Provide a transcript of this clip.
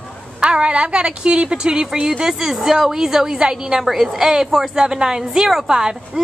All right, I've got a cutie patootie for you. This is Zoe. Zoe's ID number is A47905.